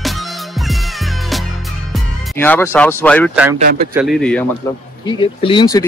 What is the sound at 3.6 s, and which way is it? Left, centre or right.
Speech, right.